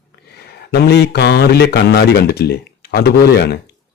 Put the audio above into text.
നമ്മൾ ഈ കാറിലെ കണ്ണാടി കണ്ടിട്ടില്ലേ, അതുപോലെയാണ്.